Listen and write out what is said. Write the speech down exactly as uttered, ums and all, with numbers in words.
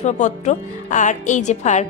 আসবাবপত্র। আর এই যে ফায়ার।